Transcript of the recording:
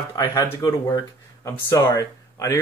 I had to go to work. I'm sorry. I know.